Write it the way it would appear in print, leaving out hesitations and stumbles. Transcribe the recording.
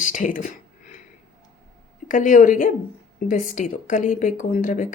ಅಷ್ಟೇ ಇದು. ಕಲಿಯೋರಿಗೆ ಬೆಸ್ಟ್ ಇದು. ಕಲಿಬೇಕು ಅಂದರೆ.